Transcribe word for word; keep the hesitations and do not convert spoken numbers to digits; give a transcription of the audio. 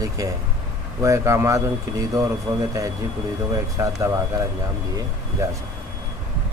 लिखे हैं। वह अहकामात उन कलीदों और हरूफ़ों के तहज्जी कलीदों को एक साथ दबाकर अंजाम दिए जा सकते हैं।